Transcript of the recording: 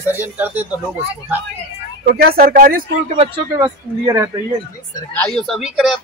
विसर्जन करते तो लोग उसको उठाते हैं। तो क्या सरकारी स्कूल के बच्चों के बस लिए रहते हैं? सरकारी सभी करे।